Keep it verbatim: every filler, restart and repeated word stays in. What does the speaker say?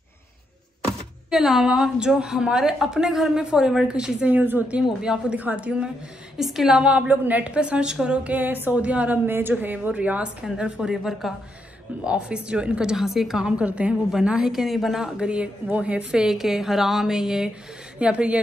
इसके अलावा जो हमारे अपने घर में फॉरएवर की चीज़ें यूज़ होती हैं वो भी आपको दिखाती हूँ मैं। इसके अलावा आप लोग नेट पे सर्च करो कि सऊदी अरब में जो है वो रियाज के अंदर फॉरएवर का ऑफिस जो इनका जहाँ से काम करते हैं वो बना है कि नहीं बना। अगर ये वो है फेक है, हराम है ये, या फिर ये।